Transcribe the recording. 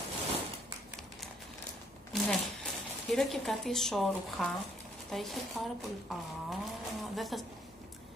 Ναι, πήρα και κάτι εσώρουχα. Τα είχε πάρα πολύ. Α, δεν θα.